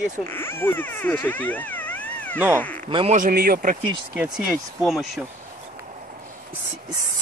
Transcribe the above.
Здесь он будет слышать ее. Но мы можем ее практически отсеять с помощью.